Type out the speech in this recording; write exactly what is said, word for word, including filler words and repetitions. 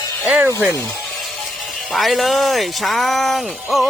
Elephant ไปเลยช้าง โอ้